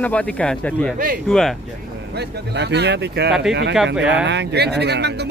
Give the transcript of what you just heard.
Apa tiga jadi ya? Dua. Tadinya tiga. Tadi tiga ya.